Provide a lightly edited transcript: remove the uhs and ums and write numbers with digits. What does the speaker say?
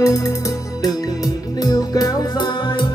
Đừng níu kéo dài.